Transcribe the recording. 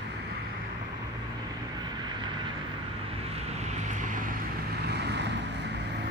(no speech)